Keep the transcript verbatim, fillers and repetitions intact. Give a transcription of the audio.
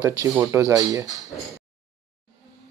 अच्छी फ़ोटोज़ आई है।